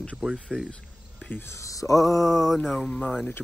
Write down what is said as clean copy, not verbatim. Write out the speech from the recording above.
It's your boy FaZe. Peace. Oh, no, mind. It's your